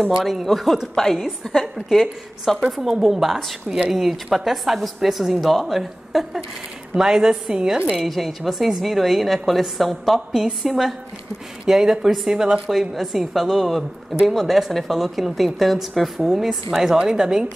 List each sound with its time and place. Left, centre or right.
0.2 s a woman's voice: centre
8.0 s a woman's voice: centre